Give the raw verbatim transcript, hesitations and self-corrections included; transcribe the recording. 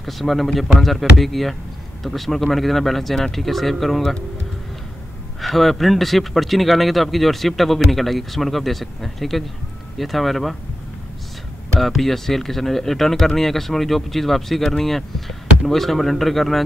Customer ने मुझे पाँच हज़ार रुपया पे किया तो कस्टमर को मैंने कितना बैलेंस देना है, ठीक है। सेव करूँगा। प्रिंट रिसिप्ट पर्ची निकालेंगे तो आपकी जो रिसिप्ट है वो भी निकल आएगी, कस्टमर को आप दे सकते हैं, ठीक है जी। ये था हमारे पास P S cell के रिटर्न करनी है कस्टमर की जो चीज़ वापसी करनी है, invoice number enter करना है।